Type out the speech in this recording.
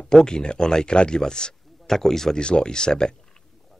Pogine onaj kradljivac, tako izvadi zlo iz sebe.